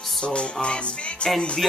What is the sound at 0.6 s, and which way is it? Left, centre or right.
Music, left.